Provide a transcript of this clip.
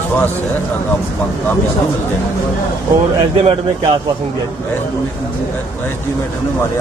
विश्वास है कामयाबी मिल जाएगी। और एसडीएम मैडम ने क्या आश्वासन दिया? एसडी मैडम ने हमारे।